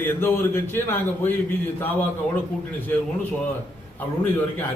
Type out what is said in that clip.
எந்த ஒரு கட்சியும் நாங்கள் போய் தவாகவோட கூட்டணி சேருவோம்னு அப்படின்னு இது வரைக்கும்.